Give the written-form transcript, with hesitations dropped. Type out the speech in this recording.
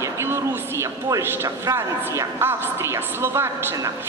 Білорусія, Польща, Франція, Австрія, Словаччина.